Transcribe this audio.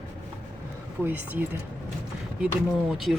Поїзд їде. Їдемо ті.